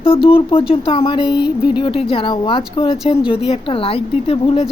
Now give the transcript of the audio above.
তো দূর পর্যন্ত আমার এই ভিডিওটি যারা ওয়াচ করেছেন, যদি একটা লাইক দিতে ভুলে